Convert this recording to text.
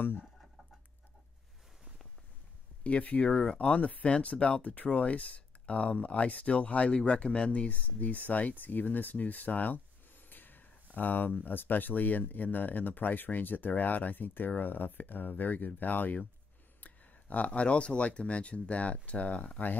If you're on the fence about the Troice, I still highly recommend these sights, even this new style, especially in the price range that they're at. I think they're a very good value. I'd also like to mention that I